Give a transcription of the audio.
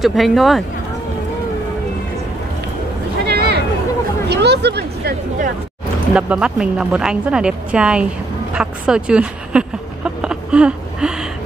Chụp hình thôi. 뒷모습은 진짜 진짜. Đập vào mắt mình là một anh rất là đẹp trai, Park Seo Joon.